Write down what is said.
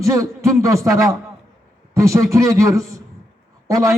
Tüm dostlara teşekkür ediyoruz. Olayın